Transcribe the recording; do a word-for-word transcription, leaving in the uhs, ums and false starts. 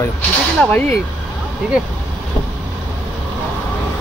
ठीक आहे ना भाई, ठीक आहे.